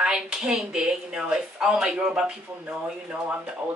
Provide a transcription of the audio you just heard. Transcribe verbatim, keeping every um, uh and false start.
I'm Kehinde, you know, if all my Yoruba people know, you know, I'm the oldest.